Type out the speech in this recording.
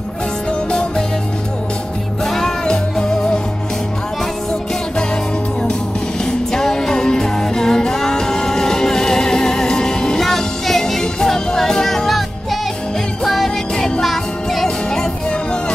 Questo momento più bello, adesso che il vento ti allontana da me. Notte di popolo, notte, il cuore che batte è fermo.